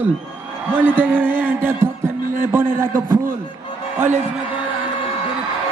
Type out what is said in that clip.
मैले देखेर यहाँ ट्याप थप फ्यामिलीले बनाइरहेको फुल। अहिले यसमा गएर।